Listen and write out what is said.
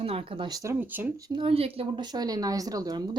Arkadaşlarım için. Şimdi öncelikle burada şöyle enerjiler alıyorum. Bu